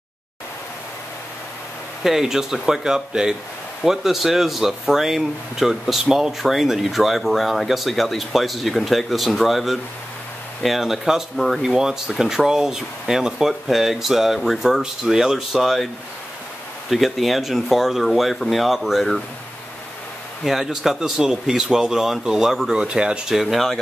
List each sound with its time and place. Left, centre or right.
2.0 s speech: centre
16.9 s speech: centre
20.4 s speech: centre
23.3 s speech: centre